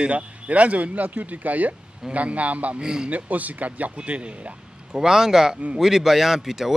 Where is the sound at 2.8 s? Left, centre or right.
Centre.